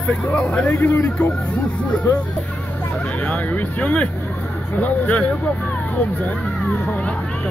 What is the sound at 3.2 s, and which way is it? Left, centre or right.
Speech, left.